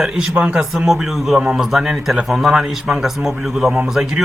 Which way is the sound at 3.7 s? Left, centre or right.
Centre.